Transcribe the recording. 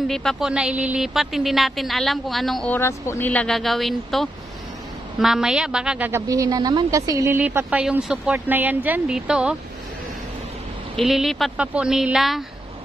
Hindi pa po na ililipat. Hindi natin alam kung anong oras po nila gagawin to. Mamaya baka gagabihin na naman kasi ililipat pa yung support na yan dyan dito oh. Ililipat pa po nila.